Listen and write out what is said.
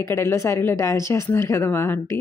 ఇక్కడ ఎల్లో శారీలో డాన్స్ చేస్తున్నారు కదా మా ఆంటీ.